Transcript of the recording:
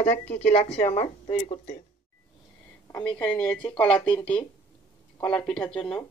যাক কি কি লাগছে আমার তৈরি করতে। আমি এখানে নিয়েছি কলা 3টি, কলার পিঠার জন্য।